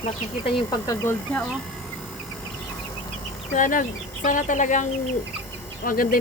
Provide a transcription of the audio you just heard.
Makikita niyo yung pagka-gold niya, oh. Sana talagang maganda.